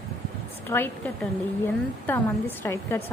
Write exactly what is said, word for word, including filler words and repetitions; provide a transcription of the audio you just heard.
Straight cut అండి. ఎంతమంది straight cuts.